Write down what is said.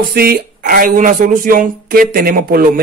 Sí hay una solución que tenemos por lo menos.